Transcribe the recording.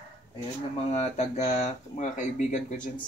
Ayan, ng mga kaibigan ko dyan.